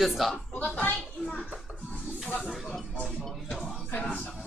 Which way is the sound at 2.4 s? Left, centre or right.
Centre.